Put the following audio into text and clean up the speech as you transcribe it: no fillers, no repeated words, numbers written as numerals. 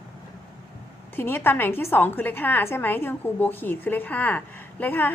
ทีนี้ตำแหน่งที่ 2 คือเลข 5 ใช่ไหมที่คุณครูโบขีดคือเลข 5 เลข 5